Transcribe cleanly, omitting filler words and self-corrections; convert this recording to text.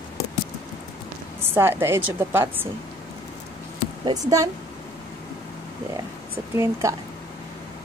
The edge of the pot, see? But it's done. Yeah, it's a clean cut.